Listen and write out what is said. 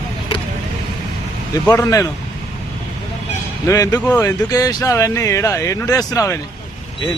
Reporter నేను. నువ్వు ఎందుకు చేసినావు అవన్నీ? ఏడు నుండి చేస్తున్నావు అవన్నీ?